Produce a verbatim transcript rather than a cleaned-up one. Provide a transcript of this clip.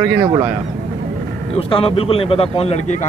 लड़की ने बुलाया? उसका हमें बिल्कुल नहीं पता कौन लड़की है।